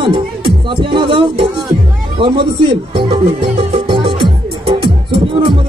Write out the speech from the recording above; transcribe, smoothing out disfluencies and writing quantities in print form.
साफियाना जाओ और मधुशील, सुफियान और।